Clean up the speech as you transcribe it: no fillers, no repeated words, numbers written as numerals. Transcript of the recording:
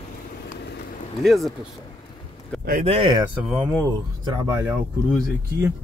Beleza, pessoal? A ideia é essa, vamos trabalhar o Cruze aqui.